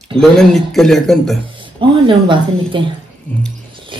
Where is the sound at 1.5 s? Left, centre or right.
Centre.